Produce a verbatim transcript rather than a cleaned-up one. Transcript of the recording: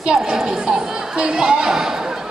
第二局比赛，非发。